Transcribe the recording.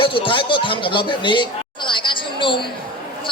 และสุดท้ายก็ทำกับเราแบบนี้ สลายการชุมนุม